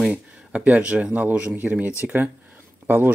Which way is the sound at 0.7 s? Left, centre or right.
Centre.